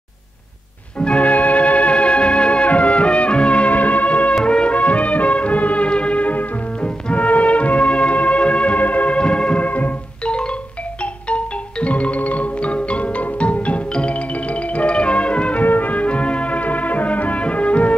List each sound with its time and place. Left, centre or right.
1.0 s music: left
9.7 s music: left
10.2 s music: centre
15.6 s music: left